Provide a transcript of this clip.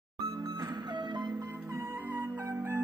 (no speech)